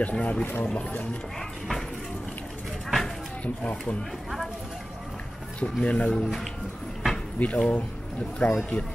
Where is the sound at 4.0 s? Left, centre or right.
Centre.